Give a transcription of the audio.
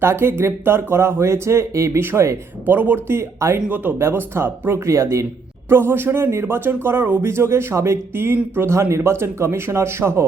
তাকে গ্রেপ্তার করা হয়েছে। এই বিষয়ে পরবর্তী আইনগত ব্যবস্থা প্রক্রিয়াধীন। প্রহসনের নির্বাচন করার অভিযোগে সাবেক ৩ প্রধান নির্বাচন কমিশনার সহ